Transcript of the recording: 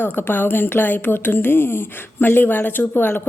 ఒక పావు గంటలో అయిపోతుంది. మళ్ళీ వాళ్ళ చూపు వాళ్ళకు.